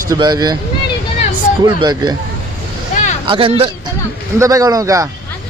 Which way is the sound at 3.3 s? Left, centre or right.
Right.